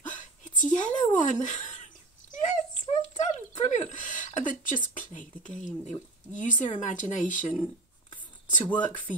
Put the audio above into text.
It's yellow one. Yes, well done, brilliant. And they just play the game. They use their imagination to work for